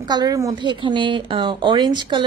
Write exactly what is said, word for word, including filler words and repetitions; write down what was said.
কালারের মধ্যে এখানে অরেঞ্জ কালার।